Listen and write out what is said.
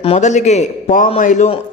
ಮೊದಲಿಗೆ palm oil.